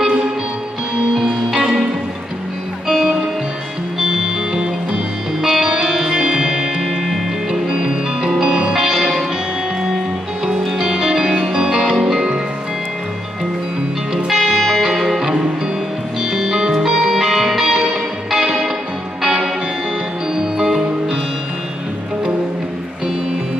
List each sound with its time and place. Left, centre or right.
1.1 s music: centre
2.9 s music: centre
10.8 s music: centre
14.1 s music: centre
20.5 s music: centre